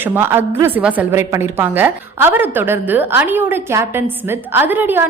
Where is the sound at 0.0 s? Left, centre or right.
Centre.